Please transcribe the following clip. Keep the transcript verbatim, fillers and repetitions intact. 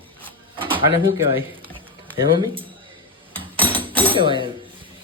આને શું કહેવાય હે મમ્મી? શું કહેવાય આને?